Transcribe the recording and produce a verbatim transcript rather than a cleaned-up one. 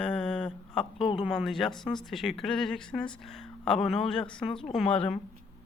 Ee, haklı olduğumu anlayacaksınız. Teşekkür edeceksiniz. Abone olacaksınız. Umarım.